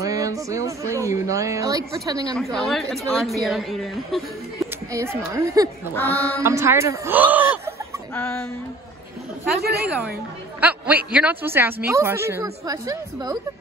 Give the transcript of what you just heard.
I like pretending I'm drunk. It's really cute. On me and I'm eating. ASMR. I'm tired of. How's your day going? Oh, wait, you're not supposed to ask me questions. 74 questions? Vogue?